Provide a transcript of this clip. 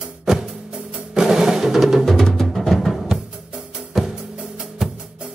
(no speech)